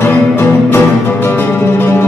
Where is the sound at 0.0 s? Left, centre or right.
Left.